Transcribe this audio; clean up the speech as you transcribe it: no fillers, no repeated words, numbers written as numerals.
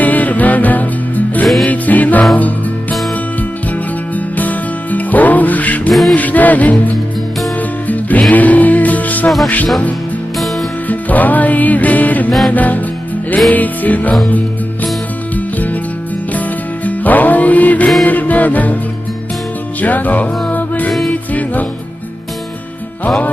Ver mənə leytenant, xoş müjdəli bir savaşdan pay ver mənə leytenant. Hay ver mənə cənab leytenant.